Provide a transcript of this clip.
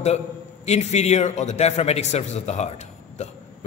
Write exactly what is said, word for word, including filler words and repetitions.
The inferior or the diaphragmatic surface of the heart. The